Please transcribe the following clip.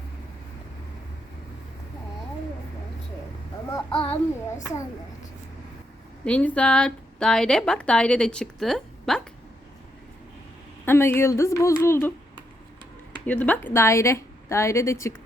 Ama almıyor sanat. Deniz Alp daire bak, daire de çıktı. Bak. Ama yıldız bozuldu. Yıldız bak, daire. Daire de çıktı.